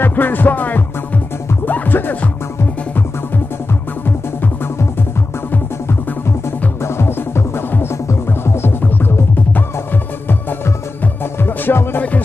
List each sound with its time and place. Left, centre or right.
0.0 s music: left
7.0 s music: left
11.4 s music: left